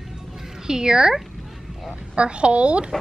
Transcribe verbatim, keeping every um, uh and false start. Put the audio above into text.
Here, or hold.